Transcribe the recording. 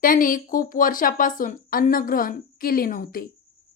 त्याने खूप वर्षापासून अन्नग्रहण केले नव्हते.